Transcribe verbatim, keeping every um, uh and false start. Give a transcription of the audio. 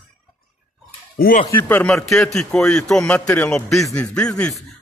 U A hipermarketi koji to materijalno biznis, biznis.